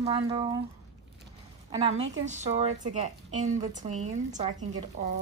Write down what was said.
Bundle. And I'm making sure to get in between so I can get all